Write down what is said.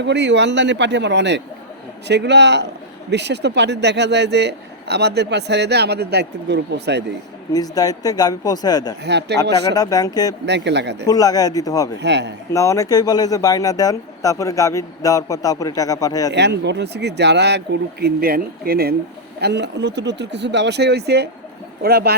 করি অনলাইনে পার্টি আমার অনেক, সেগুলা বিশ্বস্ত পার্টির দেখা যায় যে আমাদের পা ছাড়িয়ে দেয়, আমাদের দায়িত্বে গরু পৌঁছায় দেয়। নিজ দায়িত্বে গাভী পৌঁছায় দেন। হ্যাঁ, আর টাকাটা ব্যাংকে ব্যাংকে লাগা দেয়, ফুল লাগায় দিতে হবে। হ্যাঁ হ্যাঁ। না অনেকেই বলে যে বায়না দেন, তারপরে গাভী দেওয়ার পর তারপরে টাকা পাঠাইয়া দেন। এন ঘটনা হচ্ছে কি, যারা গরু কিনবেন কেনেন, এন নতুন নতুন কিছু ব্যবসায়ী হয়েছে, ওরা।